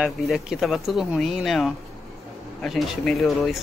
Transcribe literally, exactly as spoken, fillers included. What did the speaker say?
Maravilha, aqui tava tudo ruim, né, ó. A gente melhorou isso.